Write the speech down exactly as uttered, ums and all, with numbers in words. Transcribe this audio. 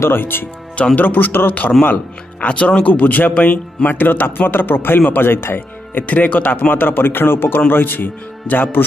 ରହିଛି। ଚନ୍ଦ୍ରପୃଷ୍ଠର ଥର୍ମାଲ ଆଚରଣକୁ ବୁଝିବା ପାଇଁ ମାଟିର ତାପମାତ୍ରା ପ୍ରୋଫାଇଲ ମପାଯାଇଥାଏ। ଏଥିରେ ଏକ ତାପମାତ୍ରା ପରୀକ୍ଷଣ ଉପକରଣ ରହିଛି, ଯାହା।